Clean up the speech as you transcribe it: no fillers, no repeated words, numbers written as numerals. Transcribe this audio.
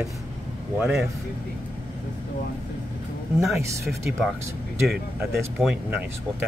What if? Nice, $50. Dude, at this point, nice. What the